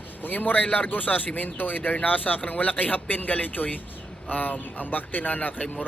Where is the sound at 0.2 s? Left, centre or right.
Left.